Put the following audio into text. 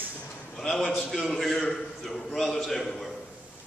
When I went to school here, there were brothers everywhere.